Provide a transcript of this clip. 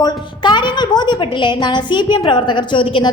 കാര്യങ്ങൾ ബോധ്യപ്പെട്ടില്ലേ എന്നാണ് CPM പ്രവർത്തകർ ചോദിക്കുന്നത്.